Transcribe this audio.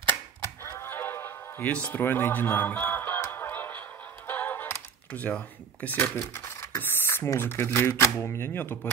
Есть встроенный динамик. Друзья, кассеты с музыкой для YouTube у меня нету, поэтому.